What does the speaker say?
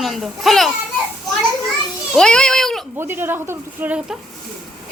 আনন্দ। খোলো। ওই ওই ওই ওগুলো বৌদিটা রাখো তো, খুলে রাখো তো।